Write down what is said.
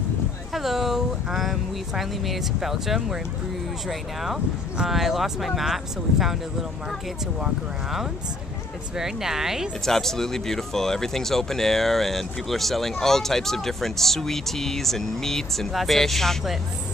Hello, we finally made it to Belgium. We're in Bruges right now. I lost my map, so we found a little market to walk around. It's very nice. It's absolutely beautiful. Everything's open air and people are selling all types of different sweeties and meats and fish. Lots of chocolates.